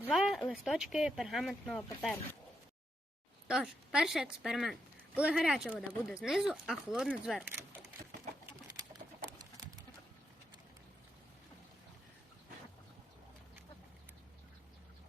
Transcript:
Два листочки пергаментного паперу. Тож, перший експеримент. Коли гаряча вода буде знизу, а холодна зверху.